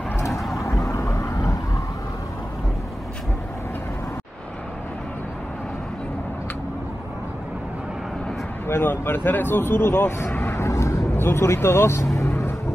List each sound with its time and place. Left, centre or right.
0.3 s vehicle: centre
0.7 s vehicle: left
8.6 s speech: left